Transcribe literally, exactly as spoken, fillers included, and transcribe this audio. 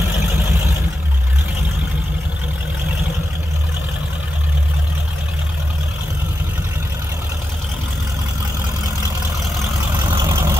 (no speech)